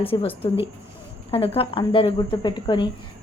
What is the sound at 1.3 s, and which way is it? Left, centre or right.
A woman's voice, left.